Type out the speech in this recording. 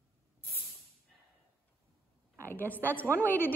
I guess that's one way to